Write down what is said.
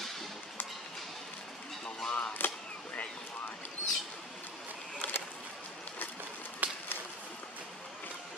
Loa,